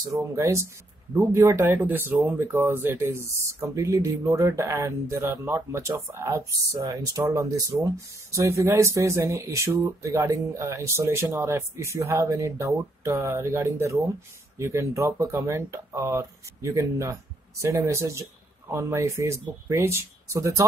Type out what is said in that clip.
ROM, guys. Do give a try to this ROM because it is completely debloated and there are not much of apps installed on this ROM. So if you guys face any issue regarding installation, or if you have any doubt regarding the ROM, you can drop a comment or you can send a message on my Facebook page. So that's all.